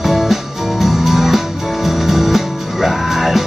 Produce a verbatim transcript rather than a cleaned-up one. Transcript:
Right.